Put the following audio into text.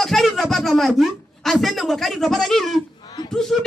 Mwakani tutapata maji, aseme mwakani tutapata nini? Tusubiri.